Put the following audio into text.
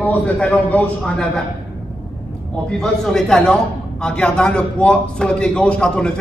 Pose le talon gauche en avant. On pivote sur les talons en gardant le poids sur le pied gauche quand on ne fait